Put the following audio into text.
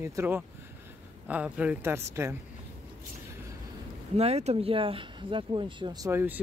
Метро Пролетарская. На этом я закончу свою